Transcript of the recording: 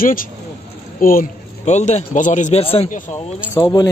3 10. Bo'ldi, bozoringiz bersin. Sog' bo'ling. Sog' bo'ling.